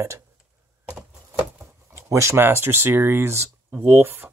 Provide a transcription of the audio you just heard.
Wishmaster series Wolf.